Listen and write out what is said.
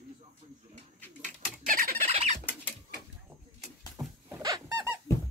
(no speech)